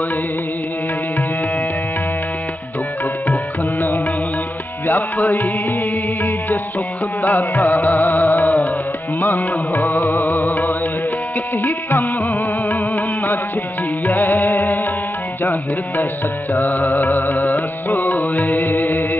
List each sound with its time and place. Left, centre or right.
4.8 s music: left
7.2 s music: left
9.8 s music: left
12.2 s music: left
16.5 s music: left